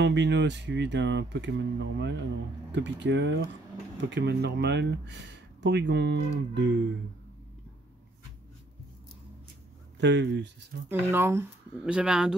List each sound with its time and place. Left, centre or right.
0.0 s speech: right
9.9 s speech: right
10.9 s speech: centre